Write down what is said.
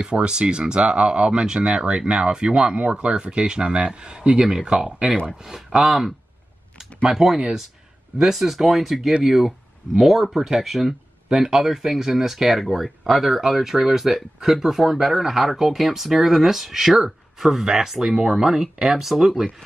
Four Seasons. I'll mention that right now. If you want more clarification on that, you give me a call. Anyway, my point is, this is going to give you more protection than other things in this category. Are there other trailers that could perform better in a hot or cold camp scenario than this? Sure. For vastly more money. Absolutely.